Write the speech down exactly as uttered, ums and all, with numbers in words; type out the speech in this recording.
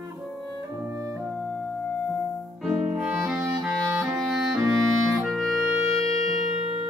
(no speech)